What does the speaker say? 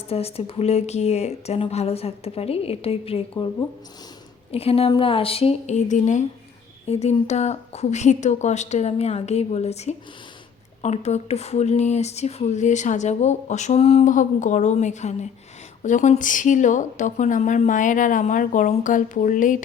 আস্তে আস্তে ভুলে গিয়ে যেন ভালো থাকতে পারি, এটাই প্রে করব। এখানে আমরা আসি এই দিনে, এই দিনটা খুবই তো কষ্টের, আমি আগেই বলেছি। অল্প একটু ফুল নিয়ে এসেছি, ফুল দিয়ে সাজাবো। অসম্ভব গরম এখানে। ও যখন ছিল তখন আমার মায়ের আর আমার গরমকাল পড়লেই।